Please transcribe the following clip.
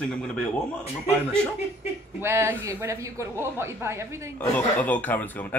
Think I'm going to be at Walmart? I'm not buying the shop. Well, whenever you go to Walmart, you buy everything. Although Karen's coming.